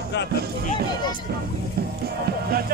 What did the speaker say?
Kata.